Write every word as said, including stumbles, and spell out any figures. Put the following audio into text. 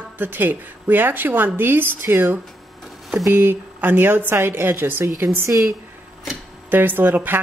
The tape. We actually want these two to be on the outside edges. So you can see there's the little pack.